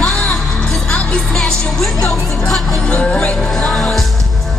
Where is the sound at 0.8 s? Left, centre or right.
Left.